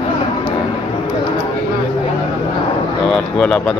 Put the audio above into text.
Nomor 28.